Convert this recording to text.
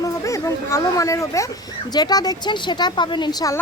হবে এবং ভালো মানের হবে, যেটা দেখছেন সেটা পাবেন ইনশাআল্লাহ।